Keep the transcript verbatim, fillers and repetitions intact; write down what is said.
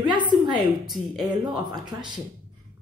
Wiase mu ha yɛ ti, ɛyɛ law of attraction.